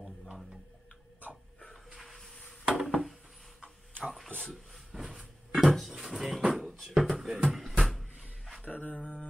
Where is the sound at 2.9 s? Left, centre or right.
Centre.